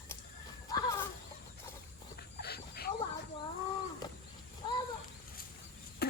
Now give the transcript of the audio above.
ઓ બાપા.